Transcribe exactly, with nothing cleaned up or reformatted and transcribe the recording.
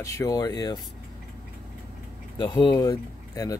Sure if the hood and the